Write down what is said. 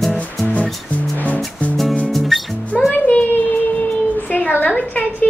Morning! Say hello, Chachi!